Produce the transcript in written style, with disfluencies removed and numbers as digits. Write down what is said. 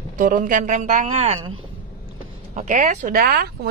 Turunkan rem tangan. Oke, sudah.